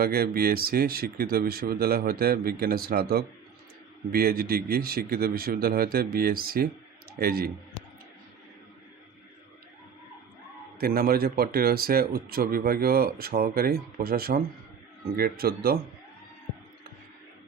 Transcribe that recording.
বিভাগে বিএসসি, স্বীকৃত বিশ্ববিদ্যালয় হতে বিজ্ঞানের স্নাতক, বিএইচডি ডিগ্রি, স্বীকৃত বিশ্ববিদ্যালয় হতে বিএসসি এজি। 3 নম্বরে যে পদটি রয়েছে, উচ্চ বিভাগীয় সহকারী প্রশাসন, গ্রেড 14।